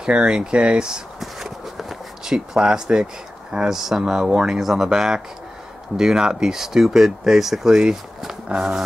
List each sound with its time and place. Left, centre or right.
0.0 s speech: centre
1.2 s walk: centre
3.5 s speech: centre